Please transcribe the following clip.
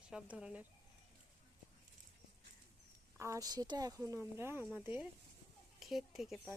সব ধরনের। আর সেটা এখন আমরা আমাদের ক্ষেত থেকে পাচ্ছি।